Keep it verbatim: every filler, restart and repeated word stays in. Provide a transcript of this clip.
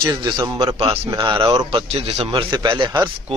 पच्चीस दिसंबर पास में आ रहा है और पच्चीस दिसंबर से पहले हर स्कूल।